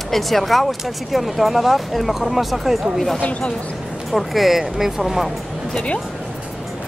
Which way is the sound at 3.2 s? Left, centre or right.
Left.